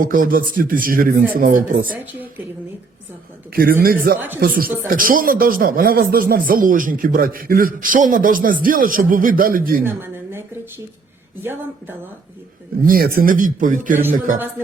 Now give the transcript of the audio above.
Около 20 тысяч гривен Це цена вопроса. забезпечує керівник закладу. Це Керівник за... передбачено Послушайте, так что она должна? Она вас должна в заложники брать? Или что она должна сделать, чтобы вы дали деньги? На мене не кричіть. Я вам дала відповідь. Ні, це не відповідь Ну, те, що вона керівника. вас не